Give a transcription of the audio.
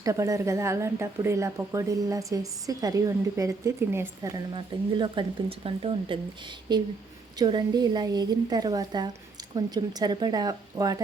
ఇష్టపడరు కదా, అలాంటప్పుడు ఇలా పకోడీలా చేసి కర్రీ వండి పెడితే తినేస్తారనమాట. ఇందులో కనిపించకుండా ఉంటుంది. ఇవి చూడండి, ఇలా వేగిన తర్వాత కొంచెం సరిపడా వాటర్.